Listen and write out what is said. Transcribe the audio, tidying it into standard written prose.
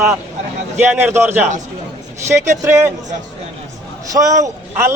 জ্ঞানের দরজা। সেক্ষেত্রে স্বয়ং আল্লাহ।